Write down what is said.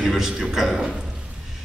University of Canada.